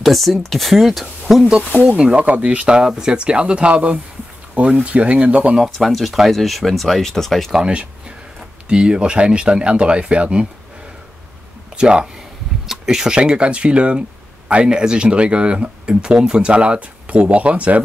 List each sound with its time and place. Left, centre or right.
0.0 s speech: centre
1.5 s speech: right
5.6 s speech: centre
8.6 s speech: centre
11.7 s speech: centre